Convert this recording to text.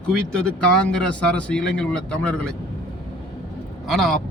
குவித்தது காங்கிரஸ் அரசு இலங்கையில் உள்ள தமிழர்களை. ஆனால்